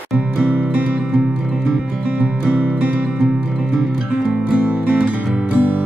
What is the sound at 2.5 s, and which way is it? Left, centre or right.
Music, centre.